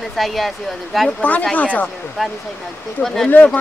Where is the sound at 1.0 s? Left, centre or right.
Centre.